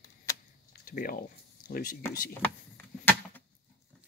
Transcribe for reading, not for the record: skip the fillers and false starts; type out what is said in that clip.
to be all loosey-goosey.